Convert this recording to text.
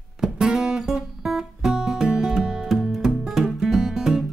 (no speech)